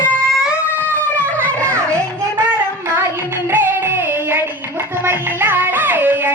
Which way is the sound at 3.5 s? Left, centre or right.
Right.